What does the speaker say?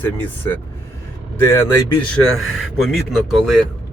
Це місце, де найбільше помітно, коли